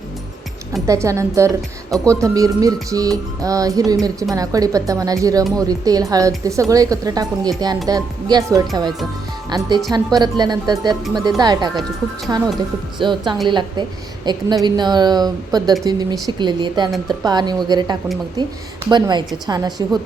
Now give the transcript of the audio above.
आणि त्याच्यानंतर कोथिंबीर, मिरची, हिरवी मिरची म्हणा, कढीपत्ता म्हणा, जिरं, मोहरी, तेल, हळद ते सगळं एकत्र टाकून घेते आणि त्यात गॅसवर ठेवायचं. आणि ते छान परतल्यानंतर त्यामध्ये डाळ टाकायची. खूप छान होते, खूप चांगली लागते. एक नवीन पद्धतीने मी शिकलेली आहे. त्यानंतर पाणी वगैरे टाकून मग ती बनवायची, छान अशी होते.